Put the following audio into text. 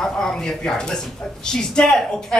I'm the FBI. Listen, she's dead, okay?